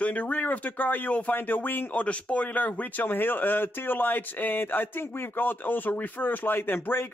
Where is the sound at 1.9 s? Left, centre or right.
Left.